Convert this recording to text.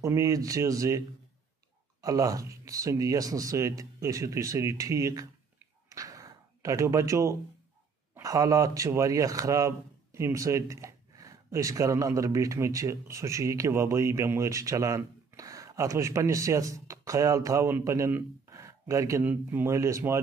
اُمید چھِ زِ اللہ سٕنٛدِ یژھنہٕ سۭتۍ ٲسِو تُہۍ سٲری ٹھیٖک۔ ٹاٹھیو بچو، حالات چھِ واریاہ خراب، ییٚمہِ سۭتۍ أسۍ گرن اندر بیٖٹھمٕتۍ چھِ۔ سُہ چھُ یہِ کہِ وبٲیی بٮ۪مٲرۍ چھِ چلان۔ اَتھ منٛز چھُ پننہِ صحت خیال تھاوُن، پننٮ۪ن گرِکٮ۪ن مٲلِس ماجہِ۔